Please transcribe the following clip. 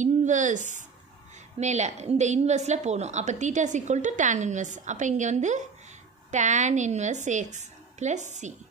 Inverse மேலே இந்த இன்வர்ஸில் போகணும். அப்போ theta equal to tan inverse. அப்போ இங்கே வந்து tan inverse x plus c.